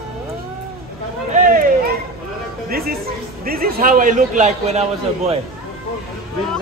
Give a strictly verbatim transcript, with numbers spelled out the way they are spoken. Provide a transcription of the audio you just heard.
Hey! This is this is how I look like when I was a boy. This is